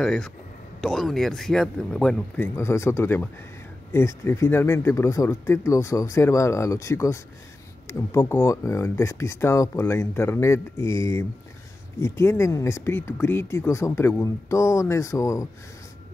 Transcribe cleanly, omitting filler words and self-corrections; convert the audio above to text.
Es toda universidad, bueno, en fin, eso es otro tema. Finalmente, profesor, usted los observa a los chicos un poco despistados por la internet y tienen espíritu crítico, son preguntones o